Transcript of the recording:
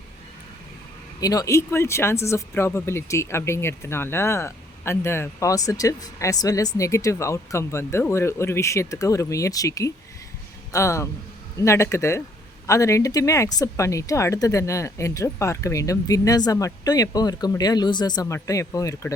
Equal chances of probability அப்படிங்கிறதுனால அந்த positive as well as negative outcome வந்து ஒரு விஷயத்துக்கு, ஒரு முயற்சிக்கு நடக்குது. அதை ரெண்டுத்தையுமே அக்செப்ட் பண்ணிவிட்டு அடுத்தது என்ன என்று பார்க்க வேண்டும். வின்னர்ஸாக மட்டும் எப்பவும் இருக்க முடியாது, லூசர்ஸாக மட்டும் எப்பவும் இருக்கக்கூடாது.